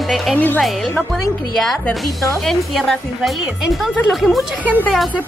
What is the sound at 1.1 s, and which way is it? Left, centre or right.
Speech, centre.